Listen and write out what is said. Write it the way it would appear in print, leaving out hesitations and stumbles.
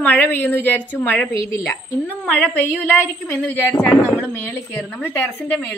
മഴ പെയ്യുമെന്ന് വിചാരിച്ചു, മഴ പെയ്തില്ല. ഇന്നും മഴ പെയ്യൂലായിരിക്കും എന്ന് വിചാരിച്ചാണ് നമ്മൾ മേളിൽ കയറുന്നത്. നമ്മൾ ടെറസിന്റെ മേളിൽ.